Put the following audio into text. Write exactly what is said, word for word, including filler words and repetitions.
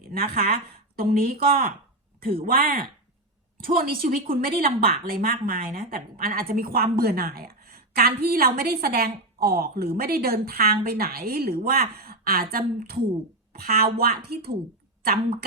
นะคะ ตรงนี้ก็ถือว่า ช่วงนี้ชีวิตคุณไม่ได้ลำบากอะไรมากมายนะ แต่มันอาจจะมีความเบื่อหน่ายอะการที่เราไม่ได้แสดงออกหรือไม่ได้เดินทางไปไหน หรือว่าอาจจะถูกภาวะที่ถูกจำ